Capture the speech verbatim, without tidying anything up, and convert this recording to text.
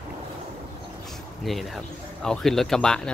นี่นะครับ เอาขึ้นรถกระบะนะ